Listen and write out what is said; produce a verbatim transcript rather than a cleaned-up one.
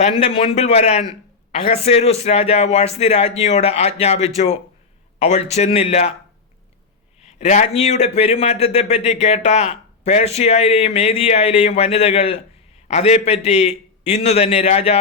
തന്റെ മുൻപിൽ വരാൻ അഹസ്വേരോസ് രാജാവ് വഷ്തി രാജ്ഞിയോട് ആജ്ഞാപിച്ചു. അവൾ ചെന്നില്ല. രാജ്ഞിയുടെ പെരുമാറ്റത്തെപ്പറ്റി കേട്ട പേർഷ്യയിലെയും മേദിയായിലെയും വനിതകൾ അതേപ്പറ്റി ഇന്നു തന്നെ രാജാ.